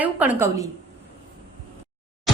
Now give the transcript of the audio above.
Kankavli.